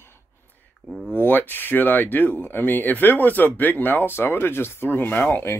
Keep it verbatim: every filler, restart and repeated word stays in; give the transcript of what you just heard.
What should I do? I mean, if it was a big mouse, I would have just threw him out and